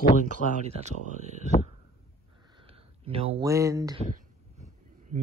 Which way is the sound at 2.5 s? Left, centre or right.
Centre.